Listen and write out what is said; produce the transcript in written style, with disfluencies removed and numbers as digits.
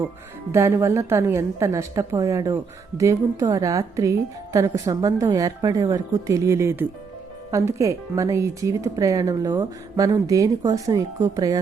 దానివల్ల తాను ఎంత నష్టపోయాడో దేవునితో ఆ రాత్రి తనకు సంబంధం ఏర్పడే వరకు తెలియలేదు. అందుకే మన ఈ జీవిత ప్రయాణంలో మనం దేనికోసం ఎక్కువ ప్రయాస.